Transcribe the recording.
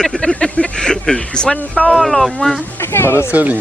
มันโต้ลมอะ Parasailing.